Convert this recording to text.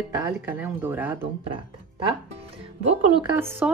Metálica, né? Um dourado ou um prata, tá? Vou colocar só